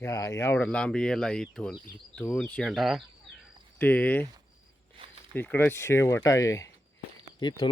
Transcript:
ह्या एवढा लांब येला इथून इथून शेंडा ते इकडं शेवट आहे इथून.